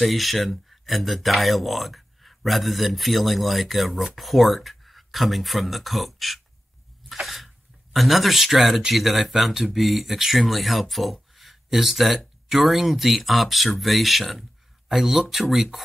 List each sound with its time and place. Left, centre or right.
0.0 s speech: centre
9.8 s speech: centre